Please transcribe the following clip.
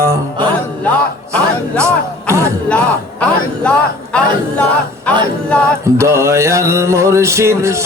আল্লাহ আল্লাহ আল্লাহ আল্লাহ আল্লাহ আল্লাহ। দয়াল মুর্শিদ।